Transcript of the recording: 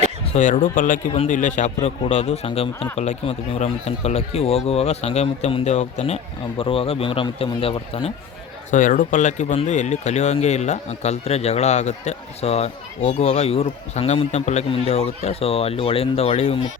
So ಎರಡೂ ಪಲ್ಲಕ್ಕಿ ಬಂದು ಇಲ್ಲೇ ಶಾಪುರ ಕೂಡೋದು, ಸಂಗಮುತ್ತನ ಪಲ್ಲಕ್ಕಿ ಮತ್ತು ಭೀಮರಾಮುತ್ತನ ಪಲ್ಲಕ್ಕಿ. ಹೋಗುವಾಗ ಸಂಗಮುತ್ತೆ ಮುಂದೆ ಹೋಗ್ತಾನೆ, ಬರುವಾಗ ಭೀಮರಾಮುತ್ತೆ ಮುಂದೆ ಬರ್ತಾನೆ. ಸೊ ಎರಡೂ ಪಲ್ಲಕ್ಕಿ ಬಂದು ಎಲ್ಲಿ ಕಲಿಯೋಂಗೆ ಇಲ್ಲ, ಕಲ್ತ್ರೆ ಜಗಳ ಆಗುತ್ತೆ. ಸೊ ಹೋಗುವಾಗ ಇವರು ಸಂಗಮುತ್ತನ ಪಲ್ಲಕ್ಕಿ ಮುಂದೆ ಹೋಗುತ್ತೆ. ಸೊ ಅಲ್ಲಿ ಹೊಳೆಯಿಂದ ಹೊಳೆ.